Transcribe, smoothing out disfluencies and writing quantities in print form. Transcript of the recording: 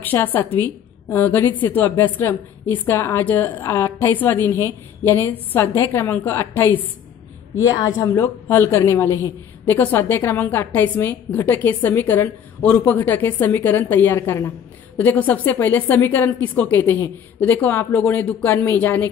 कक्षा सातवीं गणित सेतु अभ्यासक्रम, इसका आज 28वां दिन है, यानी स्वाध्याय क्रमांक 28 ये आज हम लोग हल करने वाले हैं। देखो, स्वाध्याय क्रमांक 28 में घटक है समीकरण और उपघटक है समीकरण तैयार करना। तो देखो, सबसे पहले समीकरण किसको कहते हैं? तो देखो, आप लोगों ने दुकान में जाने।